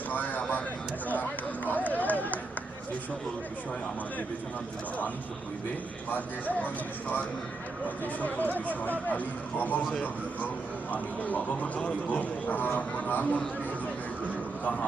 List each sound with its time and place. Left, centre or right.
0.1 s vehicle: left
1.6 s run: left
6.1 s speech: left
8.0 s speech: left
14.6 s speech: left